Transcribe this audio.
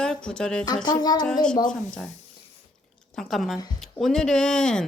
9절에서 악한 10절, 사람들 13절. 잠깐만. 오늘은